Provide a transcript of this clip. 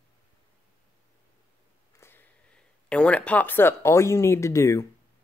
And when it pops up, all you need to do